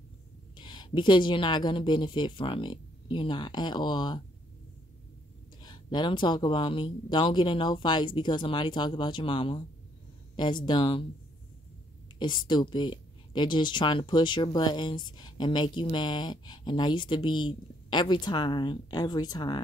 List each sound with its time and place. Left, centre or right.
0.6 s speech: centre
5.6 s speech: centre
12.2 s speech: centre